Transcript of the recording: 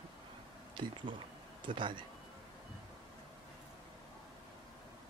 顶住了，再大一点。